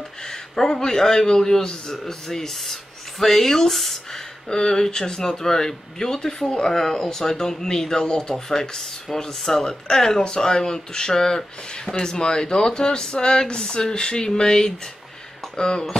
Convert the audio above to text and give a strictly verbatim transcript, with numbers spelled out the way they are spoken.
Probably I will use these fails, uh, which is not very beautiful. Uh, also, I don't need a lot of eggs for the salad. And also I want to share with my daughter's eggs. Uh, she made uh,